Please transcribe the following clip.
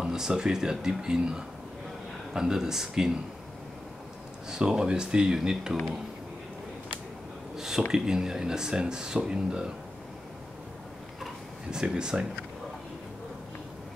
On the surface, they are deep in, under the skin. So obviously you need to soak it in, in a sense, soak in the insecticide.